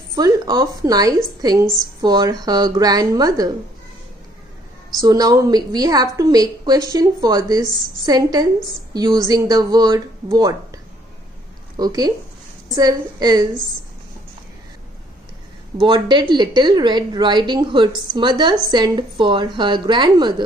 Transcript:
Full of nice things for her grandmother. So now we have to make question for this sentence using the word what. Okay. Answer is, what did Little Red Riding Hood's mother send for her grandmother?